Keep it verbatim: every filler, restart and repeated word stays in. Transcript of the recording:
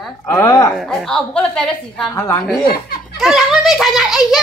เออ เอาผมก็ไปแปลได้สี่คำ หันหลังดิ กำลังมันไม่ถนัดไอ้เหี้ย